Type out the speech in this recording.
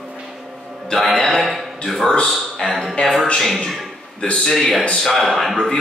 Dynamic, diverse, and ever-changing, the city and skyline reveal.